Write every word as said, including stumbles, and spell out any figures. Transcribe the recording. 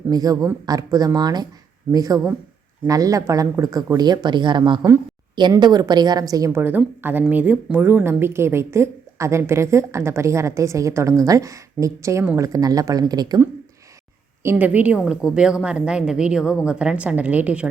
மிகவும் அற்புதமான, மிகவும் நல்ல பலன் கொடுக்கக்கூடிய பரிகாரமாகும். எந்த ஒரு பரிகாரம் செய்யும் பொழுதும் அதன் மீது முழு நம்பிக்கை வைத்து அதன் பிறகு அந்த பரிகாரத்தை செய்ய தொடங்குங்கள். நிச்சயம் உங்களுக்கு நல்ல பலன் கிடைக்கும். இந்த வீடியோ உங்களுக்கு உபயோகமாக இருந்தால் இந்த வீடியோவை உங்கள் ஃப்ரெண்ட்ஸ் அண்ட் ரிலேட்டிவ்ஸோட.